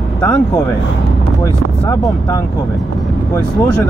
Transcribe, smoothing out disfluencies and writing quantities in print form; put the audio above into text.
Tankove, Sabom tankove, koji služe.